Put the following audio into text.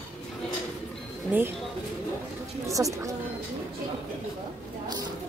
Nee. Ist das.